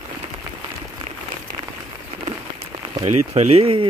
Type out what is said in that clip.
ထွဲလံ ထွဲလံ.